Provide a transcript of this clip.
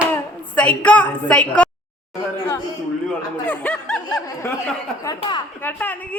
Psycho psycho. തുള്ളി വെള്ളം കൊടുക്കാൻ. കേട്ടാ കേട്ടാ എനിക്ക്.